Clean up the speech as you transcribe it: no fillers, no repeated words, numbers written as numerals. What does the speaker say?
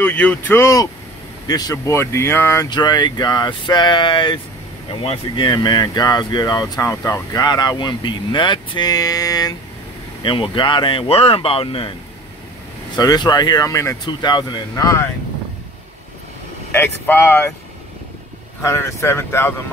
YouTube, this your boy DeAndre, God Says. And once again, man, God's good all the time. Without God, I wouldn't be nothing. And with God, I ain't worrying about nothing. So this right here, I'm in a 2009 X5, 107,000